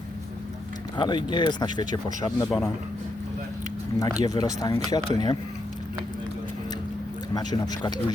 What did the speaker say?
Ale i G jest na świecie potrzebne, bo na G wyrastają kwiaty, nie? Macie na przykład ludzi.